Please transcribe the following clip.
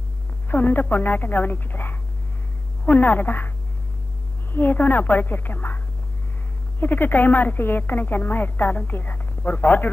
சொந்த பொண்ணாட்டம் கவனிச்சுக்கிறேன். உன்னாலதான் ஏதோ நான் பொழைச்சிருக்கேம்மா. இதுக்கு கைமாறு செய்ய எத்தனை ஜென்மா எடுத்தாலும் தீராது. ஒரு 40.